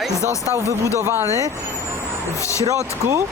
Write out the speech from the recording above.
Został wybudowany w środku.